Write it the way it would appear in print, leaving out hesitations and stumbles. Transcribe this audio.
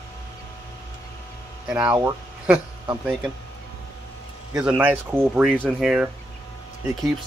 An hour, I'm thinking. Gives a nice cool breeze in here. It keeps